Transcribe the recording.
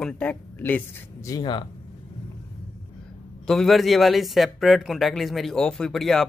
Contact list. जी हाँ, तो viewers ये वाली separate contact list मेरी ऑफ हुई पड़ी है। आप